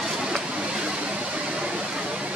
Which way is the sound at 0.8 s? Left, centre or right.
Right.